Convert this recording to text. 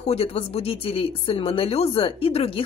Находят возбудителей сальмонеллеза и других.